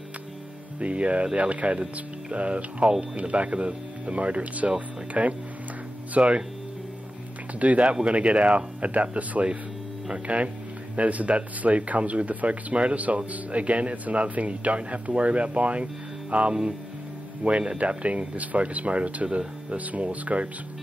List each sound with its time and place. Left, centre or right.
0.7 s speech: right
7.6 s speech: right